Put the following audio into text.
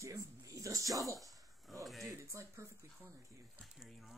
Give me the shovel! Whoa, Okay. dude, it's like perfectly cornered here. Here, you know.